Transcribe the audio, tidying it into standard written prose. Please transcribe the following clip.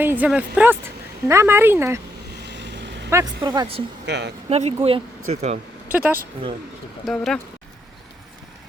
Idziemy wprost na marinę. Max prowadzi, Tak, nawiguje. Czytam. Czytasz? No, czytam. Dobra.